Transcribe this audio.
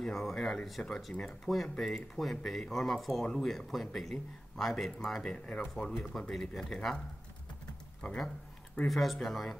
ကျွန်တော်အဲ့ဒါလေးတစ်ချက်တော့ကြည့်မယ်။အဖွင့်အပိတ်အဖွင့်အပိတ်ဟောဒီမှာ for loop ရဲ့အဖွင့်အပိတ်လေး my bad, my bad။ အဲ့တော့ for loop ရဲ့အဖွင့်ပိတ်လေးပြန်ထည့်ထားဟုတ်ပြီနော်။ Refresh ပြန်လုပ်ရင်